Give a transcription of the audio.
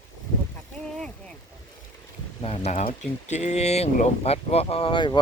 ลมพัดแห้งแห้ง หน้าหนาวจริงๆ ลมพัดว้อย